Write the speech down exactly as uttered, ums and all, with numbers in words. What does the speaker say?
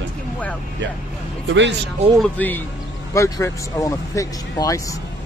Him well. Yeah. There is, all of the boat trips are on a fixed price.